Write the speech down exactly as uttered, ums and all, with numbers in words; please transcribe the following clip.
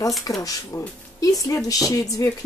Раскрашиваю. И следующие две книги.